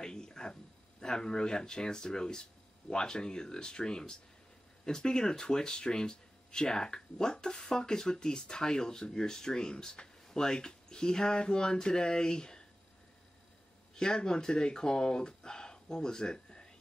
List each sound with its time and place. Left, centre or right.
0.0 s a sound: centre
1.0 s speech: centre
13.9 s speech: centre